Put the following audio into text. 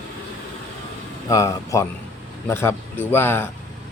ผ่อนนะครับ หรือว่า